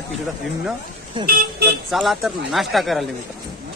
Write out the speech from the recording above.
तिकडं हिंडणं. तर चला तर नाश्ता करायला मित्रांनो.